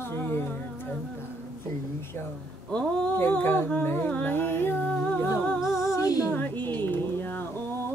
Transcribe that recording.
事业成长吉祥，健康美满。永幸福。